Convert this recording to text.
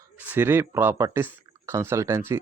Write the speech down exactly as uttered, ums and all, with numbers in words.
Siri properties consultancy.